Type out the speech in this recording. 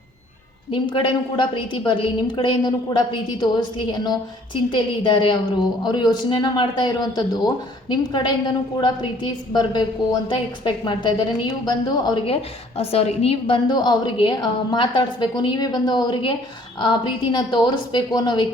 ನಿಮ್ಮ ಕಡೆನೂ ಕೂಡ ಪ್ರೀತಿ ಬರಲಿ, ನಿಮ್ಮ ಕಡೆಯಿಂದನೂ ಕೂಡ ಪ್ರೀತಿ ತೋರಿಸ್ಲಿ ಅನ್ನೋ ಚಿಂತೆಯಲ್ಲಿ ಇದ್ದಾರೆ ಅವರು. ಅವರು ಯೋಚನೆನ ಮಾಡ್ತಾ ಇರುವಂಥದ್ದು ನಿಮ್ಮ ಕಡೆಯಿಂದನೂ ಕೂಡ ಪ್ರೀತಿ ಬರಬೇಕು ಅಂತ ಎಕ್ಸ್ಪೆಕ್ಟ್ ಮಾಡ್ತಾ ಇದ್ದಾರೆ. ನೀವು ಬಂದು ಅವರಿಗೆ, ಸಾರಿ, ನೀವು ಬಂದು ಅವರಿಗೆ ಮಾತಾಡಿಸ್ಬೇಕು, ನೀವೇ ಬಂದು ಅವರಿಗೆ ಪ್ರೀತಿನ ತೋರಿಸ್ಬೇಕು ಅನ್ನೋ.